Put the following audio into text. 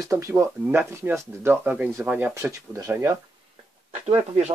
Przystąpiło natychmiast do organizowania przeciwuderzenia, które powierzono.